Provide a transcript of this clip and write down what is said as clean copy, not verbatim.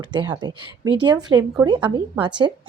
করতে হবে। Medium flame করে আমি মাছের।